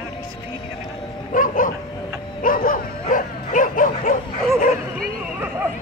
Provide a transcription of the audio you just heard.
Respira.